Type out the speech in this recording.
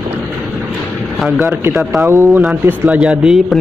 Agar kita tahu nanti setelah jadi.